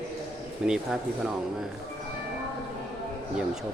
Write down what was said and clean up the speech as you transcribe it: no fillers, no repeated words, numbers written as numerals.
มื้อนี้พาพี่พน้องมา เยี่ยมชม